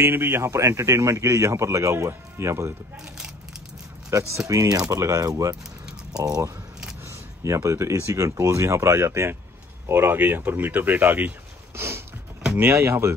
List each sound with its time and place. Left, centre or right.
0.0 s a man's voice: right
4.1 s a man's voice: right
7.1 s a man's voice: right